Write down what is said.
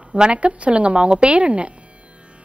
வணக்கம், சொல்லுங்கம்மா, உங்க பேர் என்ன?